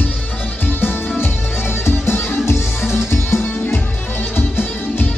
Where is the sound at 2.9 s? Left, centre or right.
Left.